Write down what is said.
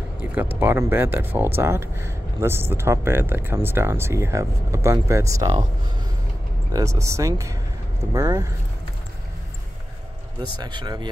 You've got the bottom bed that folds out, and this is the top bed that comes down, so you have a bunk bed style. There's a sink, the mirror. This section over here.